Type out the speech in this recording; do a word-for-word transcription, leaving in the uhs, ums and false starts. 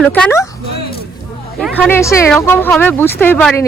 কেন এখানে এসে এরকম হবে বুঝতেই পারিনি।